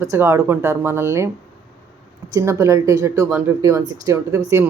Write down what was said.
పిచ్చగా ఆడుకుంటారు మనల్ని. చిన్నపిల్లల T shirt 150, 160 ఉంటుంది. సేమ్.